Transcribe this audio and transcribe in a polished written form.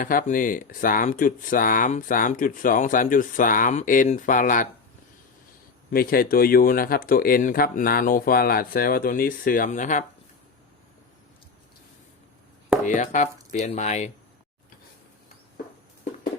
นะครับนี่ 3.3 3.2 3.3 N ฟารัด ไม่ใช่ตัว U นะครับ ตัว N ครับนาโนฟารัดแสดงว่าตัวนี้เสื่อมนะครับ เสียครับ เปลี่ยนใหม่